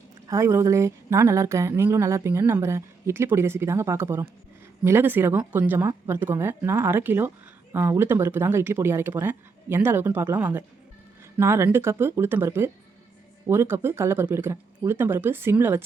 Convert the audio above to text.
Hi உறவுகளே, நான் நல்லா இருக்கேன், நீங்களும் நல்லா இருப்பீங்கன்னு நம்புகிறேன். இட்லி பொடி ரெசிபி தாங்க பார்க்க போகிறோம். மிளகு சீரகம் கொஞ்சமாக வறுத்துக்கோங்க. நான் 1/2 கிலோ உளுத்தம்பருப்பு தாங்க இட்லி பொடி அரைக்க போகிறேன். எந்த அளவுக்குன்னு பார்க்கலாம் வாங்க. நான் 2 கப்பு உளுத்தம்பருப்பு, 1 கப்பு கடலப்பருப்பு எடுக்கிறேன். உளுத்தம்பருப்பு சிம்மில் வச்சு.